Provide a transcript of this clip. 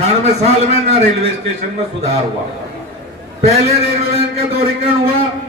98 साल में ना रेलवे स्टेशन में सुधार हुआ। पहले रेलवे लाइन का दोहरीकरण हुआ।